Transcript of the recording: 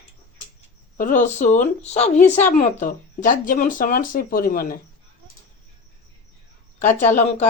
রসুন সব হিসাব মতো, যার যেমন সমান সেই পরিমাণে, কাঁচা লঙ্কা।